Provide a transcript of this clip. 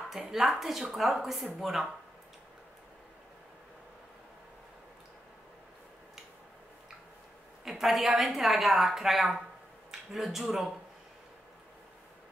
Latte e cioccolato, questa è buona. È praticamente la Galak, raga, ve lo giuro.